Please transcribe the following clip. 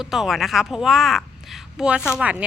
ต่อนะคะ เพราะว่า บัวสวรรค์